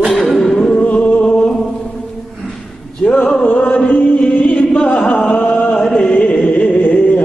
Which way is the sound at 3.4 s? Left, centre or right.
Left.